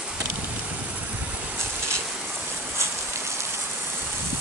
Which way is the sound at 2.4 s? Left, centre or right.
Right.